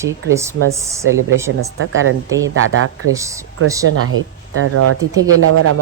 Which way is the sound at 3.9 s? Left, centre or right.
Right.